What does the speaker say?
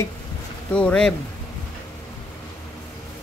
To rev.